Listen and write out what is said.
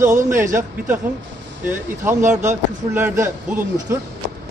Alınmayacak bir takım ithamlarda, küfürlerde bulunmuştur.